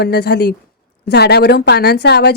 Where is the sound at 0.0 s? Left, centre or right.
Left.